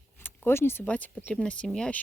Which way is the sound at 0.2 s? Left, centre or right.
Left.